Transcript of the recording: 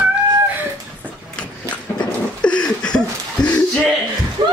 Shit!